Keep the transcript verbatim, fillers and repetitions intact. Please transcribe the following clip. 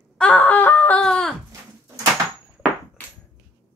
Ah!